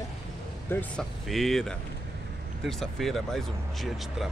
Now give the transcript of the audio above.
Terça-feira. Terça-feira, mais um dia de trabalho.